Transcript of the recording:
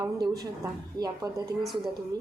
लावून देऊ शकता. या पद्धतीने सुद्धा तुम्ही.